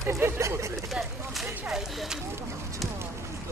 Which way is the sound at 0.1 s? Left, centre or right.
Right.